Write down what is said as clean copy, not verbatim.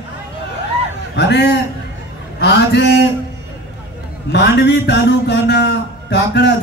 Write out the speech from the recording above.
અને આજે માંડવી તાલુકાના કાકડા.